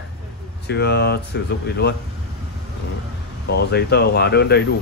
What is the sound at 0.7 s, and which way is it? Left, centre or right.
Speech, left.